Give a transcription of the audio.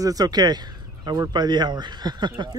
It's okay. I work by the hour. Yeah.